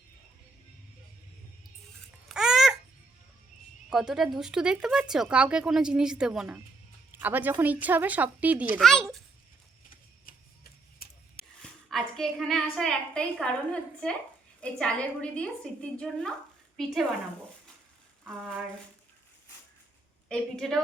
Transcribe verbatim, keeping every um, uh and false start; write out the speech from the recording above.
কতটা দুষ্টু দেখতে পাচ্ছ? কাউকে কোনো জিনিস দেবো না, আবার যখন ইচ্ছা হবে সবটিই দিয়ে দেবো। আজকে এখানে আসার একটাই কারণ হচ্ছে এই চালের গুঁড়ি দিয়ে স্মৃতির জন্য পিঠে বানাবো। আর এই পিঠেটাও।